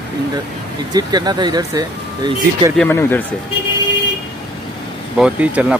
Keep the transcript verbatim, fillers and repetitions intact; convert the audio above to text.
Exit करना था इधर से, तो एग्जिट कर दिया मैंने उधर से। बहुत ही चलना।